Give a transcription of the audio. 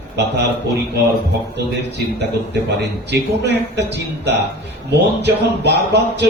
বা তার পরিকর ভক্তদের চিন্তা করতে পারেন। যে কোনো একটা চিন্তা, মন যখন বারবার।